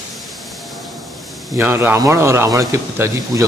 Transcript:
यहाँ रावण और रावण के पिताजी पूजा।